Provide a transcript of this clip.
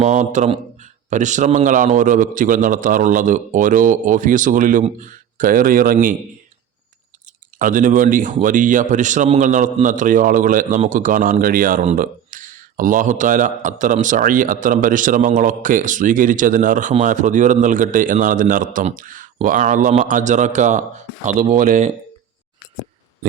മാത്രം പരിശ്രമങ്ങളാണ് ഓരോ വ്യക്തികൾ നടത്താറുള്ളത്. ഓരോ ഓഫീസുകളിലും കയറിയിറങ്ങി അതിനുവേണ്ടി വലിയ പരിശ്രമങ്ങൾ നടത്തുന്ന എത്രയോ ആളുകളെ നമുക്ക് കാണാൻ കഴിയാറുണ്ട്. അള്ളാഹു താല അത്തരം സഅയി, അത്തരം പരിശ്രമങ്ങളൊക്കെ സ്വീകരിച്ചതിന് അർഹമായ പ്രതിഫലം നൽകട്ടെ എന്നാണ് അതിനർത്ഥം. വഅഅളമ അജ്റക, അതുപോലെ.